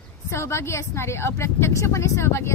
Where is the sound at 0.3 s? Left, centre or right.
Left.